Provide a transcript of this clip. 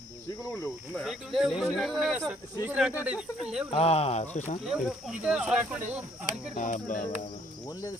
చీకులు కూడా లేవు, ఉన్నాయా? చూసినా? అబ్బా, అబ్బా, అబ్బా. ఓన్లీ.